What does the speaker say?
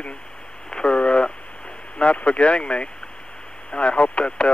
For not forgetting me, and I hope that